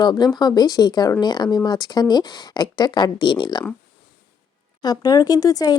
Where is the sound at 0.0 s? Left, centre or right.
Left.